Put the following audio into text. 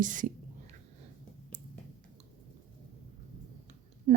Ici.